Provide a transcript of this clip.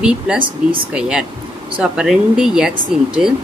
Plus b square. So அப்போ ரெண்டு X into.